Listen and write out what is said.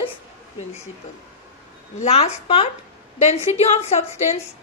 Principle. Last part, density of substance.